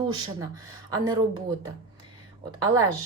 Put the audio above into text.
Отдушина, а не робота. От, але ж.